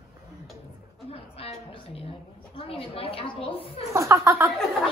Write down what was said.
I have no idea. I don't even like apples.